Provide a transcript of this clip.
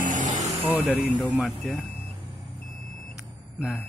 Oh, dari Indomart ya. Nah,